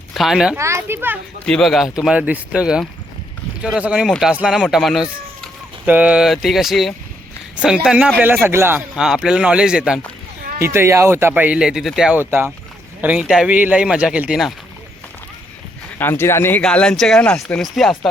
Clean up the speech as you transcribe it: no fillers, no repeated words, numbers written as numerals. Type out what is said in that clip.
खान. ती बघा, तुम्हाला दिसतं का? तुमच्यावर असं कोणी मोठा असला ना, मोठा माणूस, तर ती कशी सांगताना आपल्याला सगळा, हा, आपल्याला नॉलेज देतात. इथं या होता पहिले, तिथं त्या होता. कारण की त्यावेळी लई मजा केलती ना आमची. आणि गालांच्या गाणं असतं, नुसती असतात.